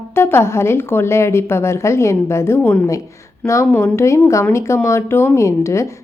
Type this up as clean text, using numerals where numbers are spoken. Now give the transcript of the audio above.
பகலில் கொள்ளையடிப்பவர்கள் என்பது உண்மை. நாம் ஒன்றையும் கவனிக்க மாட்டோம் என்று.